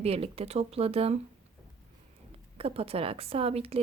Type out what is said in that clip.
Birlikte topladım. Kapatarak sabitledim.